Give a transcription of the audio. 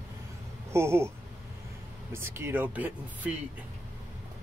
Oh, mosquito bitten feet.